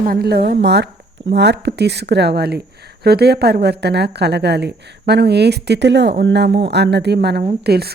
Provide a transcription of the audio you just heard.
మనలో మార్పు తీసుకురావాలి. హృదయ పరివర్తన కలగాలి. మనం ఏ స్థితిలో ఉన్నాము అన్నది మనం తెలుసు.